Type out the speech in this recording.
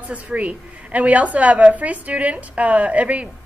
Is free. And we also have a free student. Every